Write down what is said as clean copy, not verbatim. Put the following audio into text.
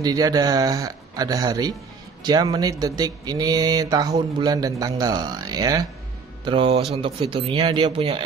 Jadi ada hari, jam, menit, detik, ini tahun, bulan, dan tanggal ya. Terus untuk fiturnya dia punya